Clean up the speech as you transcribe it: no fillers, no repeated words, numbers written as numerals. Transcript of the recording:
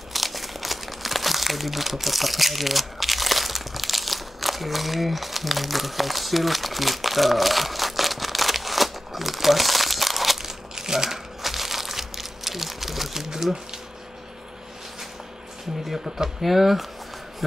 Bisa dibuka kotaknya aja ya. Oke, ini berhasil kita kelupas. Nah, oke, kita bersihin dulu. Ini dia kotaknya.